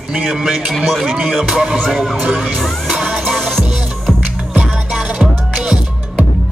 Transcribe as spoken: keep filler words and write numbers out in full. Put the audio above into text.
Me and making money, me and rappers on money. Dollar, dollar bill, dollar, dollar bill.